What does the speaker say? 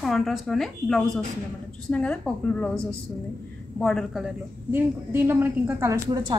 కాంట్రాస్ట్లోనే blouse వస్తుంది అనమాట. చూసినాం కదా, పర్పుల్ బ్లౌజ్ వస్తుంది బార్డర్ కలర్లో. దీనిలో మనకి ఇంకా కలర్స్ కూడా చాలా.